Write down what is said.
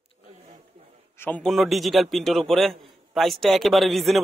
সম্পূর্ণ ডিজিটাল প্রিন্টের উপরে, প্রাইসটা একেবারে রিজনেবল।